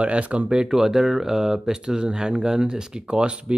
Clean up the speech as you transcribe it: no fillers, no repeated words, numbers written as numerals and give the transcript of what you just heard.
और as compare to other pistols and handguns इसकी cost भी।